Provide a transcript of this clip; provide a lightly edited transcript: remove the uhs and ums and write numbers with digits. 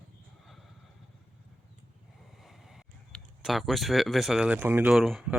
Так, ось висадили помідору.